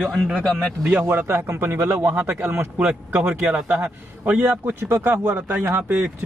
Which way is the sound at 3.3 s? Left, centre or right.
Centre.